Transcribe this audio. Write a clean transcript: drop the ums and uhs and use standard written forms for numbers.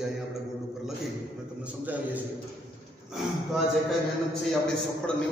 અહીંયા આપણે બોર્ડ ઉપર લખી અને તમને સમજાવીએ છીએ. તો આ જે કાંઈ મહેનત છે એ આપણી સફળ.